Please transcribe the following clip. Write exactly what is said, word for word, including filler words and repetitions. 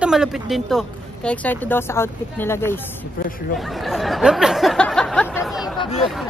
Ito malupit din to. Kaya excited ako sa outfit nila, guys. Pressure ako.